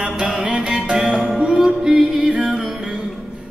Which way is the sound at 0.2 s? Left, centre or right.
Centre.